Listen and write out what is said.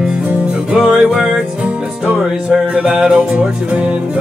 No glory words, no stories heard about a war to end.